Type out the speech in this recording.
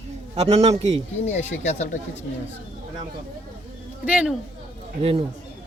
আপনার নাম কি? কি নিয়ে এসে ক্যাচালটা কিছু নিয়ে আসে? রেনু। রেনু।